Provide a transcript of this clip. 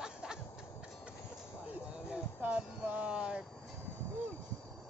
Tan vibe.